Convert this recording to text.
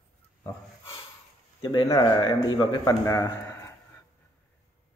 Rồi. Tiếp đến là em đi vào cái phần.